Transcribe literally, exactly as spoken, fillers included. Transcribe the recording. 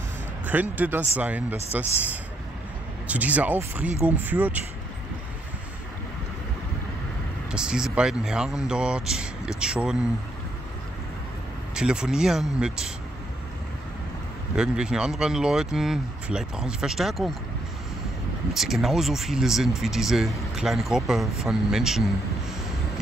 Könnte das sein, dass das zu dieser Aufregung führt? Dass diese beiden Herren dort jetzt schon telefonieren mit irgendwelchen anderen Leuten? Vielleicht brauchen sie Verstärkung, damit sie genauso viele sind wie diese kleine Gruppe von Menschen.